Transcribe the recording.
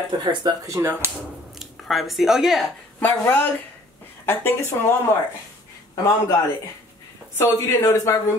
And her stuff, because you know, privacy. Oh yeah, my rug, I think it's from Walmart. My mom got it. So if you didn't notice, my room